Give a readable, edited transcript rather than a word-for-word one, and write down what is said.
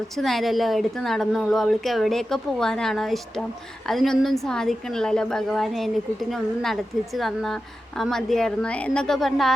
കുറച്ച് നേരമല്ലേ എടുത്ത് നടന്നുള്ളൂ, അവൾക്ക് എവിടെയൊക്കെ പോകാനാണോ ഇഷ്ടം, അതിനൊന്നും സാധിക്കണില്ലല്ലോ ഭഗവാനെ, എന്റെ കുട്ടീനെ ഒന്ന് നടത്തിച്ച് തന്നാൽ മതിയായിരുന്നു എന്നൊക്കെ പറഞ്ഞിട്ട്.